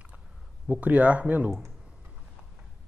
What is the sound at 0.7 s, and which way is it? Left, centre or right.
Speech, right.